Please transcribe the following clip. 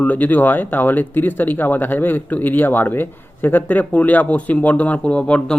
যদি হয় তাহলে 30 তারিখে আবার দেখা যাবে একটু এরিয়া বাড়বে। সেক্ষেত্রে পুরুলিয়া, পশ্চিম বর্ধমান, পূর্ব বর্ধমান।